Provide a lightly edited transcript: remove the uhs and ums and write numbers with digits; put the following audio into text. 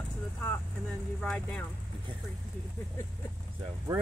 To the top, and then you ride down. So we're